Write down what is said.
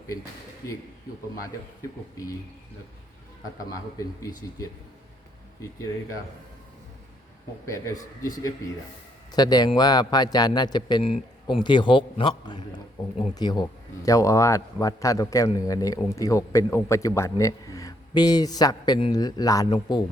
เป็นอีกอยู่ประมาณจะ10 กว่าปีแล้ว อาตมาก็เป็นปี47 47นี่ก็68ได้21 ปีแล้ว แสดงว่าพระอาจารย์น่าจะเป็นองค์ที่6เนาะ องค์ที่6เจ้าอาวาสวัดท่าตะแก้วเหนือในองค์ที่6เป็นองค์ปัจจุบันเนี่ย มีศักดิ์เป็นหลานหลวงปู่